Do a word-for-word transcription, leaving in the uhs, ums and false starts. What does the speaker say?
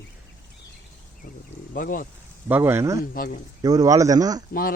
భగవత్. భగవానా? భగవాన్. ఎవరు వాళ్ళదేనా? మా.